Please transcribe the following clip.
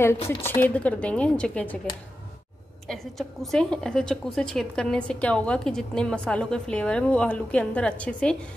Help से छेद कर देंगे जगह जगह। ऐसे चक्कू से छेद करने से क्या होगा कि जितने मसालों के फ्लेवर हैं वो आलू के अंदर अच्छे से।